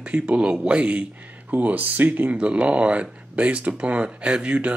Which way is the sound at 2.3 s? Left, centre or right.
Right.